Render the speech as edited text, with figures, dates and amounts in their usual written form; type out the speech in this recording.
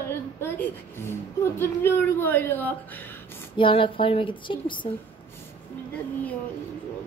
Ben hatırlıyorum hala. Yarın akvaryuma gidecek misin? Bilmiyorum.